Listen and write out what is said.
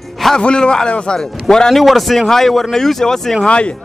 Xaaf weli lama caleema saarin. War ani war siinhaaye, war nayuus ewa siinhaaye.